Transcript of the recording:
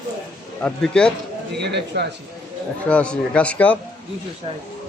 আর বিকেট? Brigade 180। 180। ঘাস cup? 260।